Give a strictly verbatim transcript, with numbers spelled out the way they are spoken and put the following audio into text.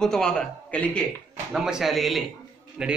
ಅದ್ಭುತವಾದ ಕಲಿಕೆ ನಮ್ಮ ಶಾಲೆಯಲ್ಲಿ ನಡೆಯುತ್ತಿದೆ.